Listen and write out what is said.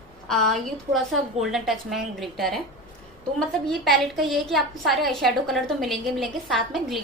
ये थोड़ा सा गोल्डन टच में ग्लिटर है। तो मतलब ये पैलेट का ये है कि आपको सारे eye shadow colour तो मिलेंगे मिलेंगे, साथ में।